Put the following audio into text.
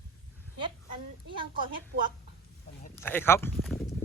เฮ็ดอันนี้ยังก่อเฮ็ดปวก ใส่ครับ